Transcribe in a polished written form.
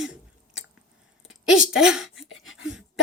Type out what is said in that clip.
İşte.